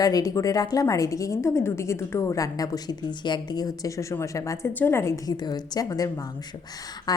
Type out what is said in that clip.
Ready করে রাখলাম। আর এদিকে কিন্তু আমি দুদিকে দুটো রান্না বসিয়ে দিয়েছি, একদিকে হচ্ছে শ্বশুরমশাই মাছের ঝোল, আর একদিকে হচ্ছে আমাদের মাংস। আর